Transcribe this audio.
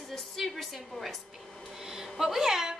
This is a super simple recipe. What we have